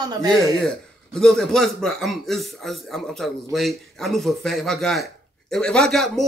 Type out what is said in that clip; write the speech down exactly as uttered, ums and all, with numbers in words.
Yeah, yeah. But no, and plus, bro, I'm it's I'm, I'm trying to lose weight. I knew for a fact if I got if, if I got more.